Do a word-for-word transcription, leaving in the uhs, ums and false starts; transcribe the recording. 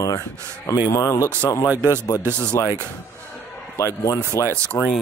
I mean, mine looks something like this, but this is like, like one flat screen.